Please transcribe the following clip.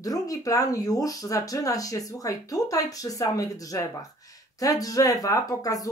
Drugi plan już zaczyna się, słuchaj, tutaj przy samych drzewach. Te drzewa pokazują.